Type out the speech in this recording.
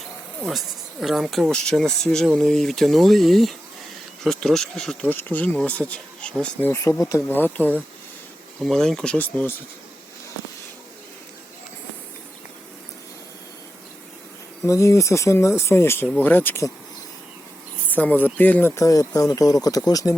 Ось рамка вощина свіжа, вони її відтягнули і щось трошки вже носять. Щось не особо так багато, але помаленьку щось носить. Надіюся, все на соняшник, бо гречки самозапильна, та я, певно, того року також не